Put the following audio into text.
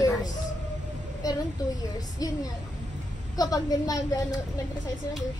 Years. Pero 2 years, yun nga lang. Kapag nag-resign sila,